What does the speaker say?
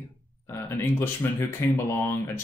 an Englishman who came along, a